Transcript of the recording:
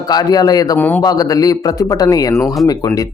ಕಾರ್ಯಾಲಯದ ಮುಂಭಾಗದಲ್ಲಿ ಪ್ರತಿಭಟನೆಯನ್ನು ಹಮ್ಮಿಕೊಂಡಿತ್ತು.